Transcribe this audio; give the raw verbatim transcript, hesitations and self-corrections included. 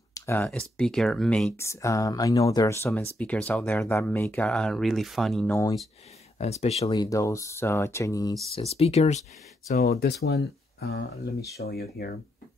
uh, speaker makes. Um, I know there are some speakers out there that make a, a really funny noise, especially those uh, Chinese speakers. So this one, uh, let me show you here.